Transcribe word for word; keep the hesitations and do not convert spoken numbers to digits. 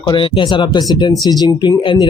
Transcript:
করে। এছাড়া president Xi Jinping.